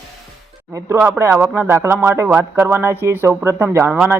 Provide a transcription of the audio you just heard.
મિત્રો, આપણે આવકના દાખલા માટે વાત કરવાના છીએ. સૌપ્રથમ જાણવાના.